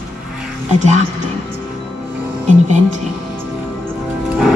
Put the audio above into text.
Adapting, inventing.